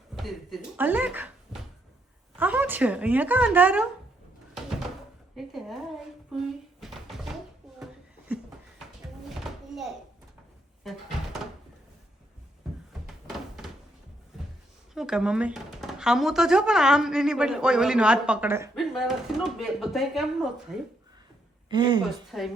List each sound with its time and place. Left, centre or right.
0.2 s speech: centre
1.5 s cupboard open or close: centre
2.4 s speech: centre
5.4 s speech: centre
6.3 s a sound: centre
9.4 s a sound: centre
10.8 s speech: centre
14.9 s speech: centre
21.7 s speech: centre
22.3 s speech: centre